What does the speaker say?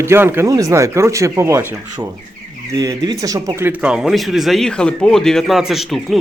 Водянка, ну не знаю, коротше, побачимо, що. Дивіться, що по кліткам. Вони сюди заїхали по 19 штук. Ну,